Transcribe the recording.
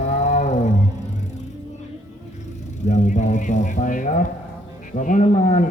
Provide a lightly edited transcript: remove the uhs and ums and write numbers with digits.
ยังเบาต่อไปครับ เราก็น้ำมัน